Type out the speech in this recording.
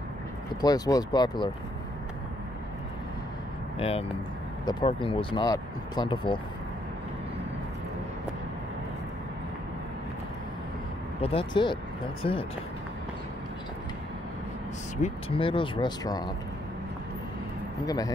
The place was popular, and the parking was not plentiful. But that's it. That's it. Sweet Tomatoes Restaurant. I'm going to hang.